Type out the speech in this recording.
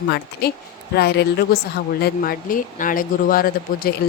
ಮಾಡ್ತೀನಿ. ರಾಯರೆಲ್ರಿಗೂ ಸಹ ಒಳ್ಳೇದು ಮಾಡಲಿ. ನಾಳೆ ಗುರುವಾರದ ಪೂಜೆ.